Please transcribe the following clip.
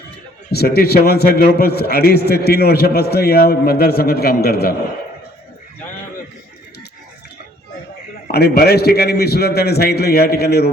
सतीश चव्हाण साहेब जवळपास 2.5 ते 3 वर्षापासून या मतदारसंघात काम करतात आणि बऱ्याच ठिकाणी मी सुद्धा त्यांनी सांगितलं, या ठिकाणी रोड.